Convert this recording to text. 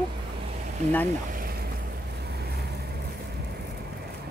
No, no.